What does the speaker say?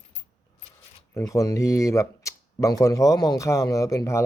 เป็นคนที่แบบบางคนเขาก็มองข้ามนะเป็นพระ